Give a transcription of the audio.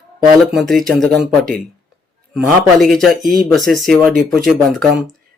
पालकमंत्री चंद्रकांत पाटील. महापालिकेच्या e buses सेवा डेपोचे बांधकाम.